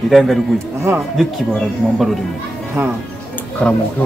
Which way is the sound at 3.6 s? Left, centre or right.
Left.